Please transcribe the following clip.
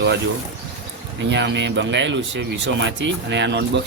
જો અહીંયા અમે મંગાવેલું છે મીશોમાંથી અને આ નોટબુક.